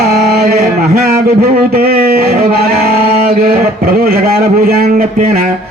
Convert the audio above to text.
మహావిభూతే ప్రదోషకాల పూజాంగత్వేన.